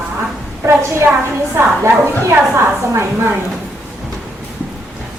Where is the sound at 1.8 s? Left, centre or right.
Right.